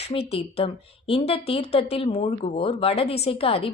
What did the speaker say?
லட்சுமி தீர்த்தம். இந்த தீர்த்தத்தில் மூழ்குவோர் வடதிசைக்கு.